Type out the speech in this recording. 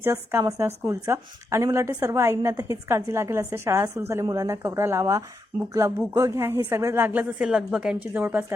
काम असणार स्कूलचं. आणि मला वाटते सर्व आईंना तर हेच काळजी लागेल असेल. शाळा सुरू झाली, मुलांना कवरा लावा, बुकला बुकं घ्या, हे सगळं लागलंच असेल लगभग यांची जवळपास.